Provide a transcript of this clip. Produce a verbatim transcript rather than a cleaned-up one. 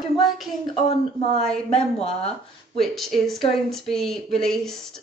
I've been working on my memoir, which is going to be released.